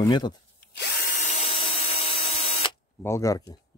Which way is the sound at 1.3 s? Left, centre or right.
Left.